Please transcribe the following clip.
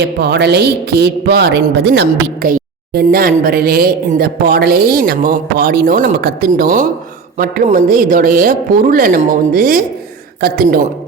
பாடலை கேட்பார் என்பது நம்பிக்கை. என்ன அன்பர்களே, இந்த பாடலை நம்ம பாடினோம், நம்ம கற்றுண்டோம். மற்றும் இதோடைய பொருளை நம்ம கற்றுண்டோம்.